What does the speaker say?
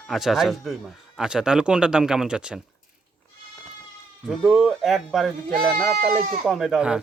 আচ্ছা আচ্ছা। হাইস্ট 2 মাস। আচ্ছা, তাহলে কোনটার দাম কেমন চাচ্ছেন? শুধু একবারে দিতে না, তাহলে একটু কমে দেওয়া।